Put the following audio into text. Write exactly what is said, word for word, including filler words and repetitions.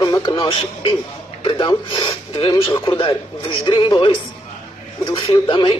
Que nós, perdão, devemos recordar dos Dream Boys, do Fio também.